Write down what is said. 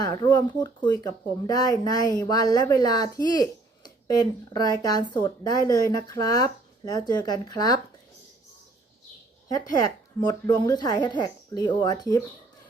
ร่วมพูดคุยกับผมได้ในวันและเวลาที่เป็นรายการสดได้เลยนะครับ แล้วเจอกันครับ #หมดดวงฤทัย #ลีโออาทิตย์